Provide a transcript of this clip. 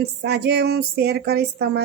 આજે હું શેર કરીશ તમારી.